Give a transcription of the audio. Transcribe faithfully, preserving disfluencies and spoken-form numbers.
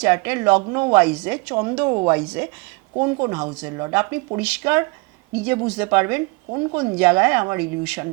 চার্টে লগ্ন ওয়াইজে, চন্দ্র ওয়াইজে কোন কোন হাউসের লর্ড, আপনি পরিষ্কার নিজে বুঝতে পারবেন কোন কোন জায়গায় আমার ইলিউশন।